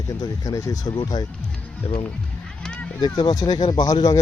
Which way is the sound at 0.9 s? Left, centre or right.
Left.